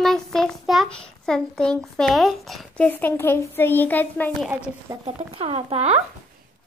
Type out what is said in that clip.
My sister something first, just in case, so you guys might need to just look at the cover.